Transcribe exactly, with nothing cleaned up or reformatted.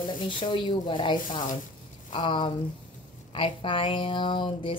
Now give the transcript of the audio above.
Let me show you what I found. Um, I found this.